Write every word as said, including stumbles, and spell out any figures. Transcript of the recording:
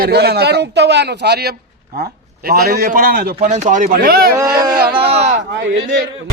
ఎట్లా నూకుతావా నువ్వు? సారీ చెప్పు. సారీ చెప్పనా? చెప్పాను సారీ. ఏంది?